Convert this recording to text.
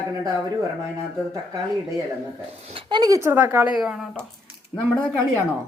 എന്നിട്ട് അവര് പറയണം അതിനകത്ത് തക്കാളി ഇടയല്ലെന്നൊക്കെ. എനിക്ക് ഇച്ചിരി തക്കാളി വേണം കേട്ടോ. നമ്മുടെ തക്കാളിയാണോ?